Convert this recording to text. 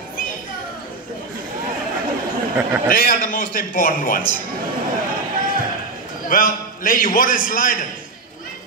They are the most important ones. Well, lady, what is Leiden?